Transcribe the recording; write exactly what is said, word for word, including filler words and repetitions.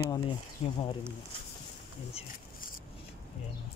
Yung ano yung, yung hari niya. Yan siya. Ayan.